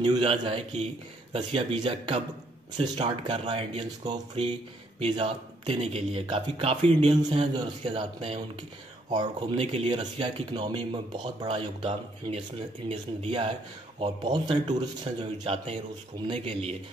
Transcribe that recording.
News आ जाए कि रसिया visa कब से स्टार्ट कर रहा है इंडियंस को फ्री वीज़ा देने के लिए। काफ़ी इंडियंस हैं जो रसिया जाते हैं उनकी और घूमने के लिए। रसिया की इकनॉमी में बहुत बड़ा योगदान इंडियंस ने दिया है और बहुत सारे टूरिस्ट हैं जो जाते हैं रूस घूमने के लिए।